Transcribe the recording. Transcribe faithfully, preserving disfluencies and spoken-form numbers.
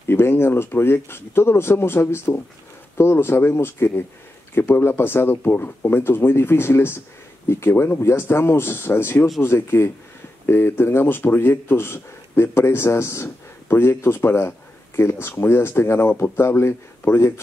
Y vengan los proyectos. Y todos los hemos visto, todos lo sabemos que, que Puebla ha pasado por momentos muy difíciles y que bueno, ya estamos ansiosos de que eh, tengamos proyectos de presas, proyectos para que las comunidades tengan agua potable, proyectos.